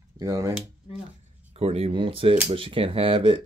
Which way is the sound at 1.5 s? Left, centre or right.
Right.